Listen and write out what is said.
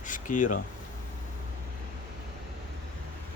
Шкіра.